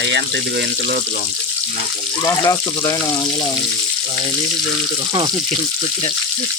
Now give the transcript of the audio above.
ఎంత ఇదిగో ఎంత లోతులో ఉంటుంది మోకాళ్ళు. దాంట్లో వేస్తుంటాడు ఆయన ఎలా. ఆయన.